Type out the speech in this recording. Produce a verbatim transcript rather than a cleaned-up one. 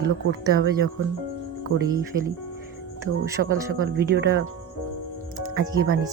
এগুলো করতে হবে যখন করেই ফেলি। তো সকাল সকাল ভিডিওটা আজকে বানিয়েছি।